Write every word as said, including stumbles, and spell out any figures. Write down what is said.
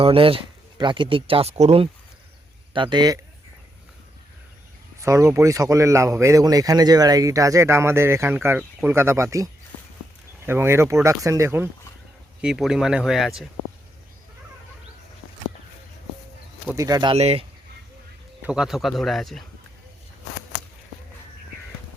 ধরনের প্রাকৃতিক চাষ করুন, তাতে সর্বোপরি সকলের লাভ হবে। এই দেখুন, এখানে যে ভ্যারাইটিটা আছে এটা আমাদের এখানকার কলকাতা পাতি, এবং এরও প্রোডাকশান দেখুন কী পরিমাণে হয়ে আছে। প্রতিটা ডালে থোকা থোকা ধরে আছে।